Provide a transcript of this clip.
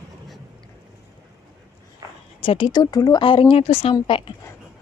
Jadi itu dulu airnya itu sampai.